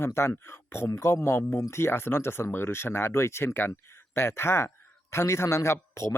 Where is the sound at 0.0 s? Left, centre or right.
Left.